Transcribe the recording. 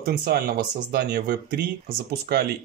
Потенциального создания Web3, запускали.